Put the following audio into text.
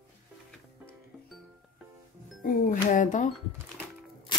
وهذا.